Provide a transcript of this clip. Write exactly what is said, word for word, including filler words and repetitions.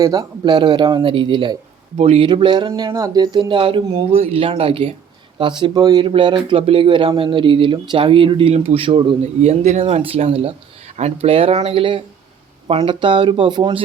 ചെയ്ത പ്ലെയർ വരാമെന്ന രീതിയിലായി. അപ്പോൾ ഈ ഒരു പ്ലെയർ തന്നെയാണ് അദ്ദേഹത്തിന്റെ ആ ഒരു മൂവ് ഇല്ലാണ്ടാക്കിയത്. ലാസ്റ്റ് ഇപ്പോൾ ഈ ഒരു പ്ലെയർ ക്ലബിലേക്ക് വരാമെന്ന രീതിയിലും ചാവി ഈ ഒരു ഡീലും പുഷ് കൊടുക്കുന്നത് എന്തിനെന്ന് മനസ്സിലാകുന്നില്ല. ആൻഡ് പ്ലെയർ ആണെങ്കിൽ പണ്ടത്തെ ആ ഒരു പെർഫോമൻസ്.